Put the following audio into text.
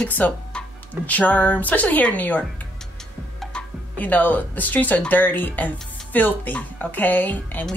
Picks up germs, especially here in New York. You know, the streets are dirty and filthy, okay? And we